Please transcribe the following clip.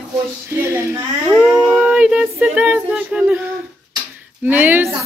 خوشگل من. وای، دست درد نکنه. مرسی.